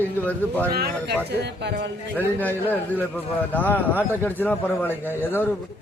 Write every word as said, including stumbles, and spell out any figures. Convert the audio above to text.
எங்கே வருது பாருங்க. அதை பார்த்து வெளி நாயெல்லாம் எடுத்துக்கல. இப்போ நான் ஆட்டை கடிச்சுனா பரவாயில்லைங்க, ஏதோ ஒரு.